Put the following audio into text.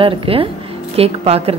இருக்குது கேக் பார்க்குறது.